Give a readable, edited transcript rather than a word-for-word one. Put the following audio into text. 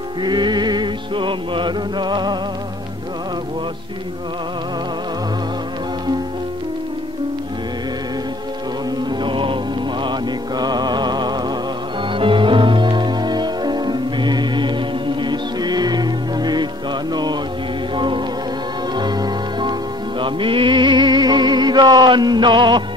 Chi marinara guasina, no manica, mi si mitanoio, la mira no.